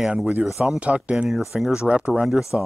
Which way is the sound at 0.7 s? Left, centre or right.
Right.